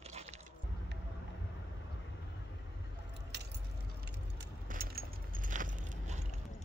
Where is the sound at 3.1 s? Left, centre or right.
Right.